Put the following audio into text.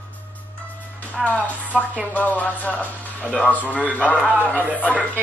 Ah, fucking Bo alltså. Alltså hon är.